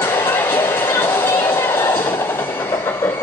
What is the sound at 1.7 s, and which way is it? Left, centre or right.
Train, left.